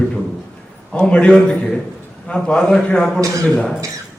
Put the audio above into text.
ಬಿಟ್ಟು ಅವ ಮಡಿವಂತಿಕೆ, ನಾನು ಪಾದರಕ್ಷೆ ಹಾಕೊಂಡು ಬಂದಿಲ್ಲ.